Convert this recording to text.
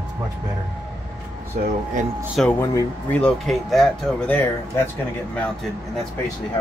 It's much better. So when we relocate that to over there, that's going to get mounted, and that's basically how